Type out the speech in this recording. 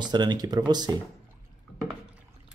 Mostrando aqui para você.